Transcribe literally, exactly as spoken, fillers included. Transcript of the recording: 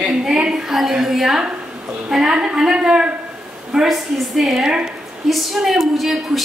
And then hallelujah. And an- another verse is there. यीशु ने मुझे खुशी।